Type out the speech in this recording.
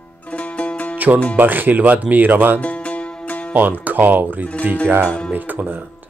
چون به خلوت می روند آن کار دیگر می کنند.